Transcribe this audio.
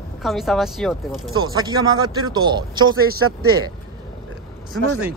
神様仕様ってことです。そう、先が曲がってると調整しちゃってスムーズに。